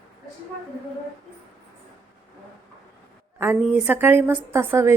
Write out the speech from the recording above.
आणि सकाळी मस्त असं.